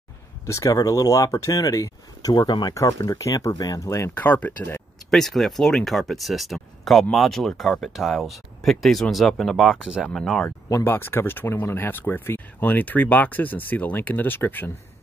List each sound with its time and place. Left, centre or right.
0.5 s speech: left
2.3 s speech: left
2.7 s speech: left
4.1 s speech: left
5.1 s speech: centre
10.0 s speech: centre
10.8 s speech: left